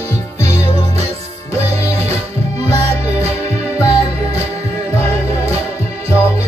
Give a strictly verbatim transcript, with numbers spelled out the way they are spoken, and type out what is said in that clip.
Feel this way, my girl, my girl, my girl. Talking.